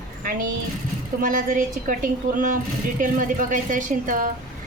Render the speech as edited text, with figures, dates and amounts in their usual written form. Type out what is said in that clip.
आणि तुम्हाला जर याची कटिंग पूर्ण डिटेलमध्ये बघायचं असेल तर.